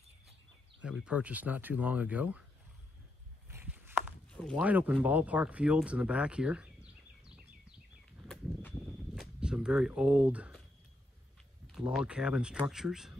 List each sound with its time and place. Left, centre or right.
0.8 s speech: centre
3.4 s walk: centre
4.5 s speech: centre
9.1 s a sound: centre
11.7 s speech: centre